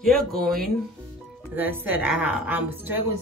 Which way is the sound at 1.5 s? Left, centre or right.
Centre.